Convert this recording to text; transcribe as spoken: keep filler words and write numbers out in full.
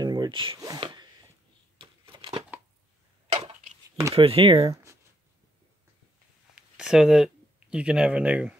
Which you put here so that you can have a new.